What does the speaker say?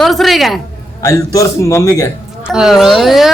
ತೋರ್ಸ್ರಿ ಈಗ. ಅಲ್ಲಿ ತೋರ್ಸ್ ಮಮ್ಮಿಗೆ. ಅಯ್ಯೋ.